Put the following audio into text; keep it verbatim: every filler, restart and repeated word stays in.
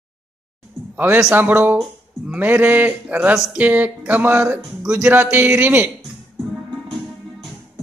હવે સાંભળો મેરે રસકે કમર ગુજરાતી રિમિક્સ.